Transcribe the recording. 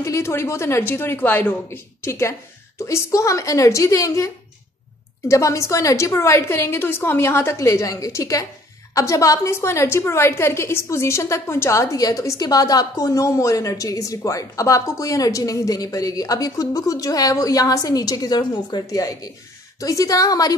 के लिए थोड़ी बहुत एनर्जी तो रिक्वायर्ड होगी, ठीक है। तो इसको हम एनर्जी देंगे, जब हम इसको एनर्जी प्रोवाइड करेंगे तो इसको हम यहाँ तक ले जाएंगे, ठीक है। अब जब आपने इसको एनर्जी प्रोवाइड करके इस पोजीशन तक पहुंचा दिया है तो इसके बाद आपको no more energy is required, अब आपको कोई एनर्जी नहीं देनी पड़ेगी। अब ये खुद ब खुद जो है वो यहाँ से नीचे की तरफ मूव करती आएगी। तो इसी तरह हमारी